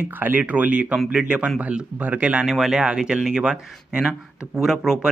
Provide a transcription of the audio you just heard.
खाली ट्रॉली है कम्प्लीटली अपन भर के लाने वाले हैं आगे चलने के बाद, है ना। तो पूरा प्रॉपर।